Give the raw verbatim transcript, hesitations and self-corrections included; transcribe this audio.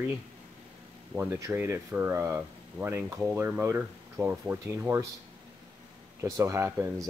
Wanted to trade it for a running Kohler motor, twelve or fourteen horse. Just so happens.